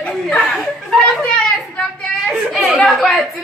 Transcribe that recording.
Snap Thérèse, Snap Thérèse. Snap wè ti.